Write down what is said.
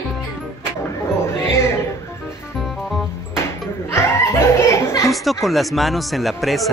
Justo con las manos en la presa.